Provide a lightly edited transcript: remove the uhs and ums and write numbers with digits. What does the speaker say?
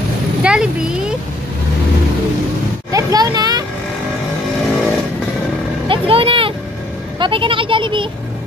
Jollibee! Let's go na! Let's go na! Babay ka na kay Jollibee!